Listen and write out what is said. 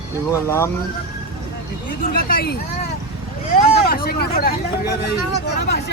हे बघा लांब. ही दुर्गाताई. आमच्या भाषा.